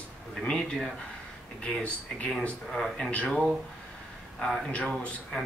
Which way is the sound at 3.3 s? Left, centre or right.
Centre.